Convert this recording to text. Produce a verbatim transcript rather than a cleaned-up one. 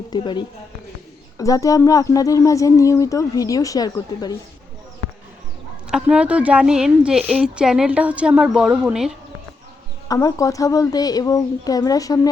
করতে পারি, যাতে আমরা আপনাদের মাঝে নিয়মিত ভিডিও শেয়ার করতে পারি। আপনারা তো জানেন যে এই চ্যানেলটা হচ্ছে আমার বড় বোনের। আমার কথা বলতে এবং ক্যামেরার সামনে।